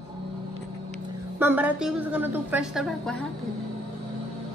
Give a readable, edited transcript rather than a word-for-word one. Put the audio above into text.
Mom, but I thought you was gonna do Fresh Direct. What happened?